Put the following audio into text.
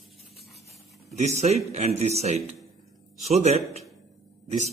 This side and this side, so that this